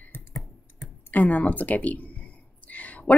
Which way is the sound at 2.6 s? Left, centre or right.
Left.